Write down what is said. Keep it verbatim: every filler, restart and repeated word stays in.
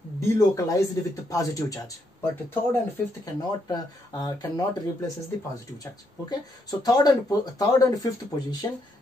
Delocalized with the positive charge, but third and fifth cannot uh, uh, cannot replace the positive charge. Okay, so third and third and fifth position.